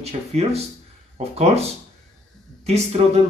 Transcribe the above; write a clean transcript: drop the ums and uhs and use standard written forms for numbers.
First, of course, this throttle.